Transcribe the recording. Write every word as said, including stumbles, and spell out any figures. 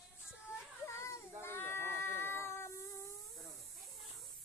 ସୁଜଲାಂ।